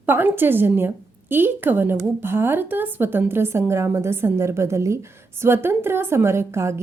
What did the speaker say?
ಪಾಂಚಜನ್ಯ ಈ ಕವನವು ಭಾರತ ಸ್ವತಂತ್ರ ಸಂಗ್ರಾಮದ ಸಂದರ್ಭದಲ್ಲಿ ಸ್ವತಂತ್ರ ಸಮರಕ್ಕಾಗಿ.